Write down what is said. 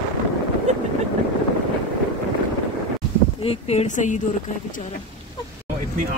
एक पेड़ शहीद हो रखा है बेचारा। इतनी।